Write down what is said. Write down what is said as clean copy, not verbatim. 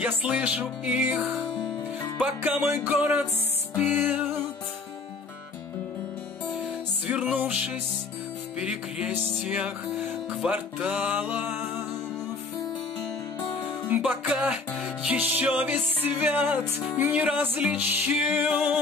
Я слышу их, пока мой город спит, свернувшись в перекрестиях кварталов. Пока еще весь свет не различил.